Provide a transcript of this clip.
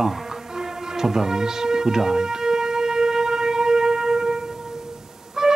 Ark for those who died.